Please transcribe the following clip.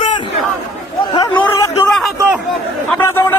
নুরুল হক নুরু আহত। আপনারা যেমন।